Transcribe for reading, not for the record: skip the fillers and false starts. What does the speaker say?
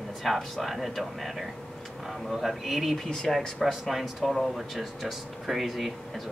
In the top slot, it don't matter. We'll have 80 PCI Express lanes total, which is just crazy.